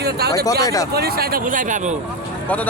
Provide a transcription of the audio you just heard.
ভাই, কত এটা? বুঝাই পাবো। কত?